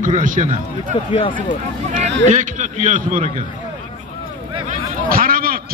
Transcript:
Kurash yana. Ikkita tuyasi bor. Ikkita tuyasi bor ekan. Qarabog'.